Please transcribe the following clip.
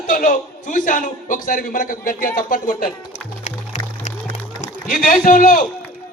చూశాను. ఒకసారి విమలక్కకు గట్టిగా చప్పట్లు కొట్టాను. ఈ దేశంలో